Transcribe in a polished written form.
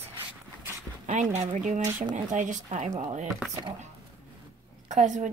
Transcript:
I never do measurements, I just eyeball it, so. Because